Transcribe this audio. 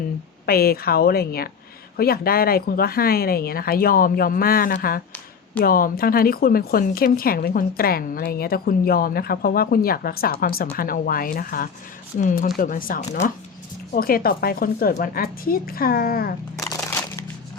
เปย์เขาอะไรเงี้ยเขาอยากได้อะไรคุณก็ให้อะไรอย่างเงี้ยนะคะ ยอมยอมมากนะคะ ยอมทั้งๆที่คุณเป็นคนเข้มแข็งเป็นคนแกร่งอะไรเงี้ยแต่คุณยอมนะคะ เพราะว่าคุณอยากรักษาความสัมพันธ์เอาไว้นะคะ คนเกิดวันเสาร์เนาะ โอเค ต่อไปคนเกิดวันอาทิตย์ค่ะ